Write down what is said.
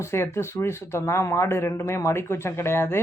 சேர்த்து சுழி சுத்தம் தான். மாடு ரெண்டுமே மடிக்கூச்சம் கிடையாது.